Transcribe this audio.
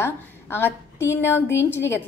हांगा 3 green chilli घेतला.